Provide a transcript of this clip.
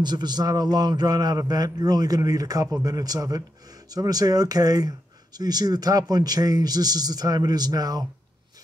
If it's not a long drawn out event, you're only going to need a couple of minutes of it. So I'm going to say okay. So you see the top one changed. This is the time it is now.